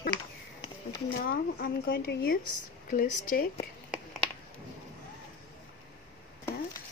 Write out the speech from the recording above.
Okay, now I'm going to use glue stick.